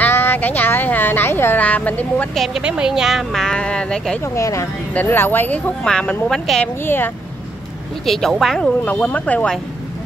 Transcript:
Cả nhà ơi, nãy giờ là mình đi mua bánh kem cho bé My nha, mà để kể cho nghe nè, định là quay cái khúc mà mình mua bánh kem với chị chủ bán luôn mà quên mất tiêu rồi.